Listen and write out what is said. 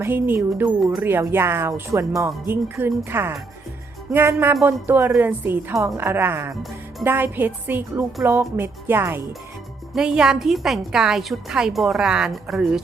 ให้นิ้วดูเรียวยาวชวนมองยิ่งขึ้นค่ะ งานมาบนตัวเรือนสีทองอร่าม ได้เพชรซีกลูกโลกเม็ดใหญ่ ในยามที่แต่งกายชุดไทยโบราณหรือ